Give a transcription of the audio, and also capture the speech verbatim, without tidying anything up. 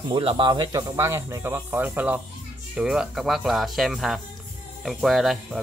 Mũi là bao hết cho các bác nha, nên các bác khỏi phải lo. Chủ yếu các bác là xem hàng em que đây và.